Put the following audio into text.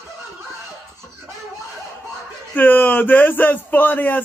Dude, this is funny as